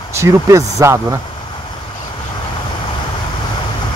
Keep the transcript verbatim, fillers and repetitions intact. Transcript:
Tiro pesado, né?